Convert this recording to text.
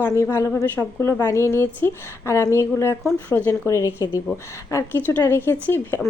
আমি ভালোভাবে সবগুলো বানিয়ে নিয়েছি আর আমি এগুলো এখন ফ্রোজেন করে রেখে দিব। আর কিছুটা রেখেছি।